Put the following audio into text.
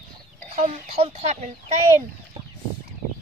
ធំធំធាត់មែនទែន។